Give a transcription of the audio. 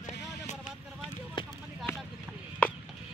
बर्बाद करवा दिया, कंपनी घाटा।